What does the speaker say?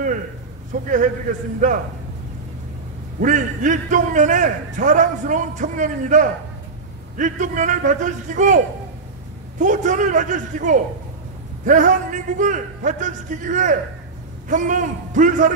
소개해드리겠습니다. 우리 일동면의 자랑스러운 청년입니다. 일동면을 발전시키고 포천을 발전시키고 대한민국을 발전시키기 위해 한몸 불사르.